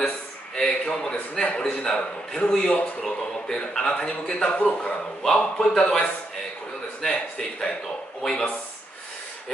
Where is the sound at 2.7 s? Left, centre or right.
Left.